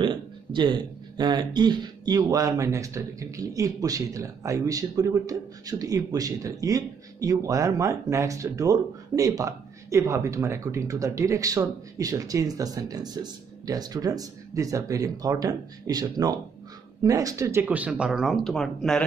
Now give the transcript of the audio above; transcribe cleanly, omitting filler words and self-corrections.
যে if you were my next, এখানে কি ইফ বসিয়ে দিলে, আই উইশের পরিবর্তে শুধু ইফ বসিয়ে দিলে, if you were my next door neighbour. এভাবে তোমার according to the direction you shall change the sentences. Dear students, this are very important, you should know. Next যে কোশ্চেন 12 নং তোমার।